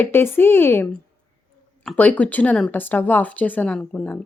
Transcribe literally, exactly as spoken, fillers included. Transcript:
పెట్టేసి పోయి కూర్చున్నాను అనమాట. స్టవ్ ఆఫ్ చేశాను అనుకున్నాను.